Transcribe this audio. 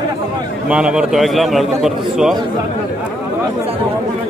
معنا برضو عجلة من أرض برضو السواق.